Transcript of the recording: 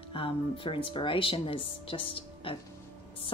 For inspiration, there's just a